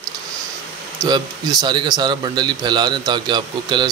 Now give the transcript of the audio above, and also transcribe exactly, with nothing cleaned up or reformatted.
तो अब ये सारे का सारा बंडल ही फैला रहे हैं ताकि आपको कलर।